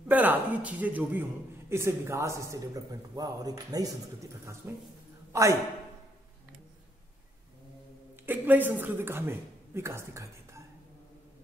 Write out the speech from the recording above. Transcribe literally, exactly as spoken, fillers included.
बहरहाल ये चीजें जो भी हों, इससे विकास, इससे डेवलपमेंट हुआ और एक नई संस्कृति प्रकाश में आई। एक नई संस्कृति का हमें विकास दिखाई देता है।